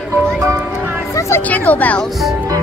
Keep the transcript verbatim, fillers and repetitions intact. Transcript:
Sounds like Jingle Bells.